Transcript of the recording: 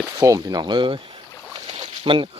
โฟมพี่น้องเอ้ย มัน